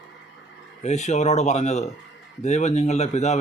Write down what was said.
യേശു അവരോട് പറഞ്ഞത്, ദൈവം നിങ്ങളുടെ പിതാവ്.